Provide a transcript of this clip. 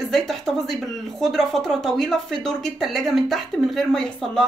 إزاي تحتفظي بالخضره فترة طويلة في درج التلاجة من تحت من غير ما يحصل لها.